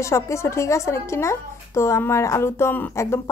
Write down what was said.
সব কিছু ঠিক আছে কিনা। তো আমার আলুর দম একদম।